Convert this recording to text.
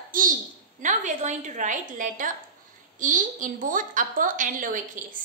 E. Now we are going to write letter E in both upper and lowercase.